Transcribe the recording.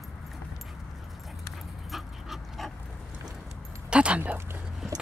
To tam był.